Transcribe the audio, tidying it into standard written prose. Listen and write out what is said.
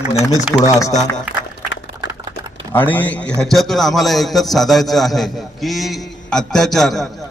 नेहमीच पुढे असता आणि ह्याच्यातून आम्हाला एकच साधायचं आहे की अत्याचार.